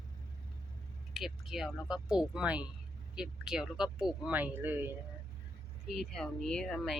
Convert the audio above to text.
เก็บเกี่ยวแล้วก็ปลูกใหม่ เก็บเกี่ยวแล้วก็ปลูกใหม่เลยนะคะ ที่แถวนี้ทำไม